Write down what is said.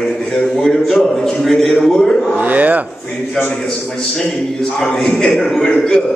Ready to hear the word of God. Did you ready to hear the word? Yeah. We didn't come to hear so much singing, you just come to hear the word of God.